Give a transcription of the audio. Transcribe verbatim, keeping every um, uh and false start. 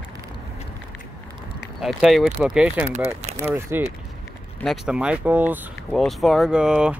I tell you which location, but no receipt. Next to Michael's, Wells Fargo.